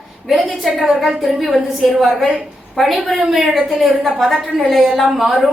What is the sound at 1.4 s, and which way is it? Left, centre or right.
A woman's voice, centre.